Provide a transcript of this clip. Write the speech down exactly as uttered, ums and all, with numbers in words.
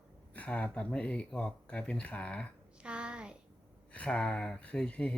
ข่าตัดไม้เอกออกกลายเป็นขา ใช่ ข่าเคยเคย